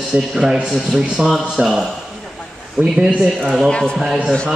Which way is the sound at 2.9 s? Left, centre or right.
Centre.